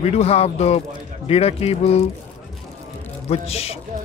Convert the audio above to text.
We do have the data cable, which